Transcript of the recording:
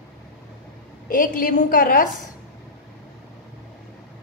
एक लीमू का रस।